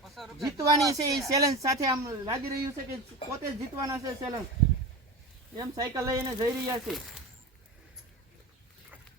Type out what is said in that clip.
જીતવાની છે એ ચેલેન્જ સાથે આમ લાગી રહ્યું છે કે પોતે જ જીતવાના છે ચેલેન્જ, એમ સાયકલ લઈને જઈ રહ્યા છે.